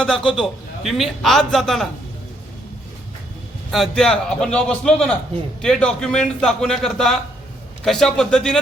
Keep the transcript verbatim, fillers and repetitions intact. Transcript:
दाखवतो की मी आज जाताना अ, त्या आपण जेव्हा बसलो होतो ना, ते डॉक्युमेंट दाखवण्याकरता कशा पद्धतीने.